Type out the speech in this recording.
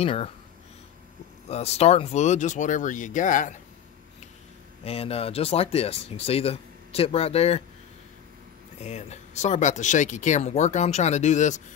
Or starting fluid, just whatever you got. And just like this, you can see the tip right there. And sorry about the shaky camera work. I'm trying to do this.